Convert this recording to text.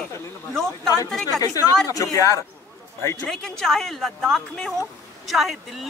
लोकतांत्रिक अधिकार दिए, चुप यार भाई चुप। लेकिन चाहे लद्दाख में हो, चाहे दिल्ली।